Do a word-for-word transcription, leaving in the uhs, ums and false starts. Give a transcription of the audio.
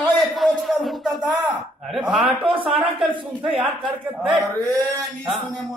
Approach कर हूं दादा। अरे भाटो सारा कल सुनते यार, करके देख। अरे नहीं सुने।